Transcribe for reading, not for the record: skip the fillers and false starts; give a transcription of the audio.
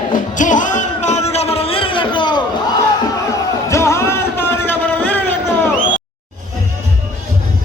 జోహార్ మాదిగ మన వీరులకు, జోహార్ మాదిగ మన వీరులకు.